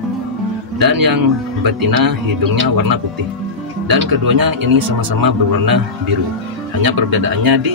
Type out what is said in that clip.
Dan yang betina hidungnya warna putih. Dan keduanya ini sama-sama berwarna biru. Hanya perbedaannya di